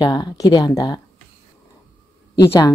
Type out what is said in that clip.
기대한다. 2장.